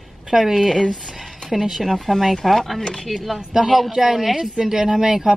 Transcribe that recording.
Chloe is finishing off her makeup. I'm literally last The whole journey she's been doing her makeup.